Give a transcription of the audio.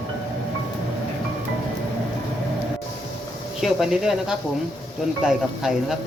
เคี่ยวไปเรื่อยๆนะครับผมจนไก่กับไข่นะครับ